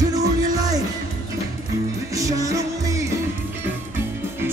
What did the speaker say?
Turn on your light, let it shine on me.